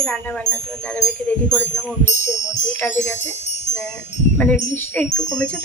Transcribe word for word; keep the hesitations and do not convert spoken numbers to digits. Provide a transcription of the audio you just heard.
রান্না বান্না তো দাদাভাইকে রেডি করে দিলাম, ও বৃষ্টির মধ্যেই কাজে গেছে, মানে বৃষ্টিটা একটু কমেছে।